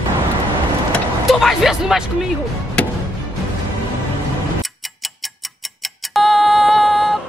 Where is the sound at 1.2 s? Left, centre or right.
Centre.